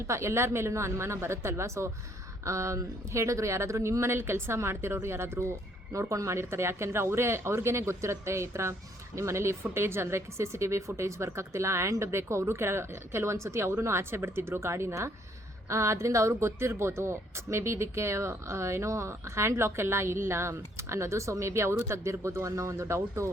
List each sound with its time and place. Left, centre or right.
0.1 s speech: right
5.9 s speech: right